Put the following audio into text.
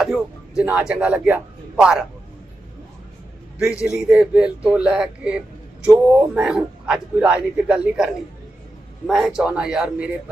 دیو جے نہ چنگا لگیا، پر بجلی دے بل توں لے کے جو، میں ہن اج کوئی راج نیتک گل نہیں کرنی، میں چاہندا یار میرے۔